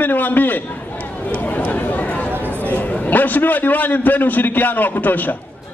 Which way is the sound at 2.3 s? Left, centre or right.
Right.